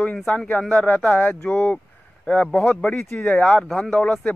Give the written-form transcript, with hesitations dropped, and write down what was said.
इंसान के अंदर रहता है, जो बहुत बड़ी चीज़ है यार, धन दौलत से।